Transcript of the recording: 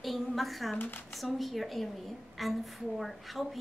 In Makham, Songheer area, and for helping.